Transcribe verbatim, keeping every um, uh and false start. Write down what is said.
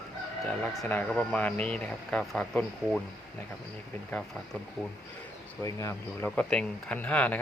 จะลักษณะก็ประมาณนี้นะครับกาฝากต้นคูณนะครับ อันนี้ก็เป็นกาฝากต้นคูณ สวยงามอยู่แล้วก็แต่งคันห้านะครับ